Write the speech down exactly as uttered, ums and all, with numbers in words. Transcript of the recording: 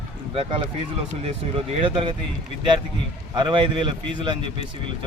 రకాల ఫీజులు వసూలు చేస్తూ ఈరోజు ఏడో తరగతి విద్యార్థికి అరవై ఐదు వేల ఫీజులు అని చెప్పేసి వీళ్ళు.